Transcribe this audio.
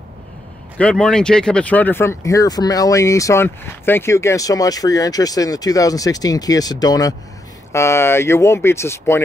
Good morning, Jacob. It's Roger from here from LA Nissan. Thank you again so much for your interest in the 2016 Kia Sedona. You won't be disappointed.